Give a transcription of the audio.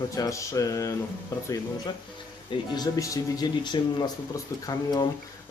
Chociaż no, pracuję dobrze. I żebyście wiedzieli, czym nas po prostu karmią.